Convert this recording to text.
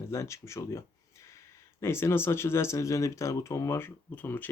Çıkmış oluyor. Neyse, nasıl açacağız derseniz üzerinde bir tane buton var. Butonu